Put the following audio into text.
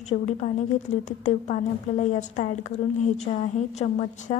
जेवढी पाणी घेतली होती ते पाणी आपल्याला याच्यात ॲड करून घ्यायचे आहे. चम्मचच्या.